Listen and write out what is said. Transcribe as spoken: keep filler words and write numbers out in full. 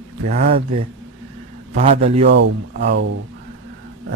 في هذا في هذا اليوم أو.